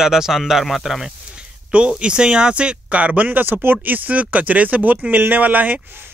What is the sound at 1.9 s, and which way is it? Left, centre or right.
Speech, centre.